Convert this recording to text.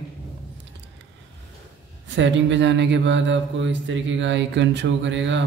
Setting पे जाने के बाद आपको इस तरीके का आइकन शो करेगा।